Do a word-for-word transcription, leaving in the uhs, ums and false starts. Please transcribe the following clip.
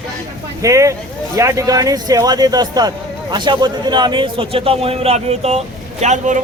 हे या ठिकाणी सेवा देत असतात. अशा पद्धतीनं आम्ही स्वच्छता मोहीम राबवितो. त्याचबरोबर.